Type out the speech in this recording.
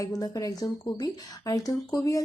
গুণাকার একজন কবি। আর একজন কবি।